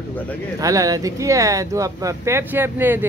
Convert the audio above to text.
ہلا، تے کی ہے، تو پیپ شیپ نے تے۔